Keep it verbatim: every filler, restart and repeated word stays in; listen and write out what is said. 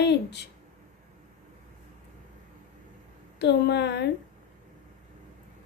তোমার।